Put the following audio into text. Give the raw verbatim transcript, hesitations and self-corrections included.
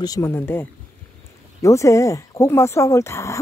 심었는데 요새 고구마 수확을 다.